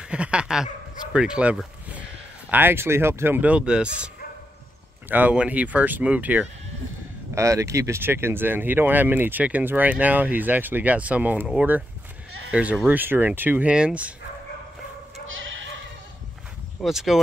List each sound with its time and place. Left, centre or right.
0.0 s speech: right
2.5 s speech: right
3.3 s speech: right
5.0 s speech: right
5.3 s speech: right
7.3 s speech: right
8.0 s speech: right
12.8 s speech: right
13.7 s speech: right
16.8 s speech: centre